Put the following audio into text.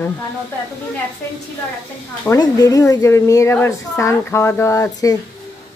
কারণ ও তো এতদিন অ্যাবসেন্ট ছিল আর অ্যাবসেন্ট অনেক দেরি হয়ে যাবে, মেয়ের আবার স্নান খাওয়া দাওয়া আছে।